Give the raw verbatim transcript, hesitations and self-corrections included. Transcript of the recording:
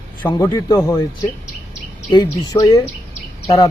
সংগঠিত হয়েছে, এই বিষয়ে তারা।